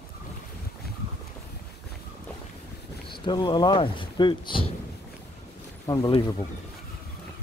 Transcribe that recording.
Still alive, boots. Unbelievable.